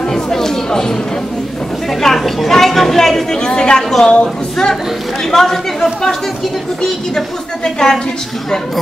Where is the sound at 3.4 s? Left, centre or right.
Left.